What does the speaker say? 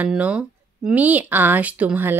मी आज तुम्हाला.